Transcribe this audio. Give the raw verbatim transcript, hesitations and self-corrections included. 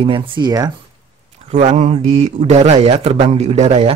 Dimensi ya. Ruang di udara ya, terbang di udara ya.